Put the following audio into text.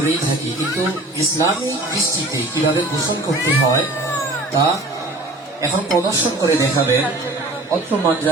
করেই থাকি, কিন্তু ইসলামিক দৃষ্টিতে কিভাবে গোসল করতে হয় তা এখন প্রদর্শন করে দেখাবেন অত্র।